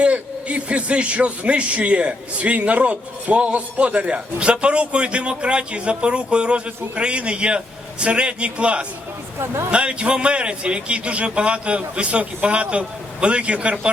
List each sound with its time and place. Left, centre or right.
0.0 s a man's voice: right